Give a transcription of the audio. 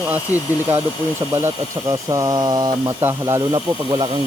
Acid, delikado po yun sa balat at saka sa mata, lalo na po pag wala kang